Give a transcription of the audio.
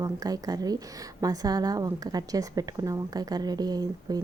వంకాయ కర్రీ మసాలా వంకాయ కట్ చేసి పెట్టుకున్న వంకాయ కర్రీ రెడీ అయిపోయింది.